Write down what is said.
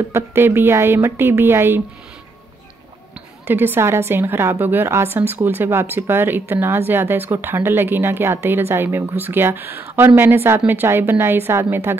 पत्ते भी आए, मिट्टी भी आई, तो जी सारा सहन ख़राब हो गया। और आसम स्कूल से वापसी पर इतना ज़्यादा इसको ठंड लगी ना कि आते ही रज़ाई में घुस गया। और मैंने साथ में चाय बनाई, साथ में था।